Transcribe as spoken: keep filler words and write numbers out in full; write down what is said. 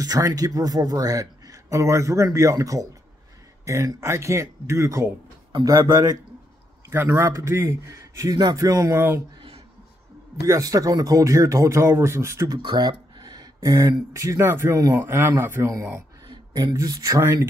Trying to keep a roof over our head. Otherwise, we're gonna be out in the cold. And I can't do the cold. I'm diabetic, got neuropathy. She's not feeling well. We got stuck on the cold here at the hotel over some stupid crap. And she's not feeling well, and I'm not feeling well. And just trying to